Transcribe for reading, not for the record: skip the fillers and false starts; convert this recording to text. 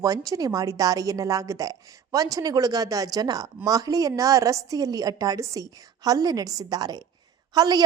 ವಂಚನೆ ಮಾಡಿದ್ದಾರೆ ಎನ್ನಲಾಗಿದೆ. ವಂಚನೆಗೊಳಗಾದ ಜನ ಮಹಿಳೆಯನ್ನ ರಸ್ತೆಯಲ್ಲಿ ಅಟ್ಟಾಡಿಸಿ ಹಲ್ಲೆ ನಡೆಸಿದ್ದಾರೆ. ಹಲ್ಲೆಯ